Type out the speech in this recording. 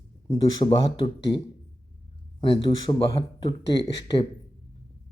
272টি, মানে 272টি স্টেপ।